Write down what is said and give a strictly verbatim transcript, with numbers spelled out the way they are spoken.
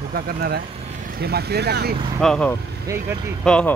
धोका करणार आहे. हे माती नाही टाकली. हो हो. हे इकडची. हो हो.